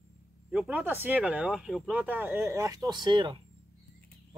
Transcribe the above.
Eu planto assim, galera, ó. Eu planto é as touceiras, ó.